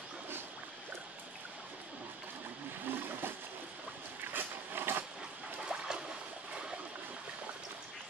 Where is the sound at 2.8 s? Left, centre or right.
Right.